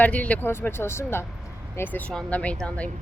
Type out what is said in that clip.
Diliyle konuşmaya çalıştım da. Neyse, şu anda meydandayım.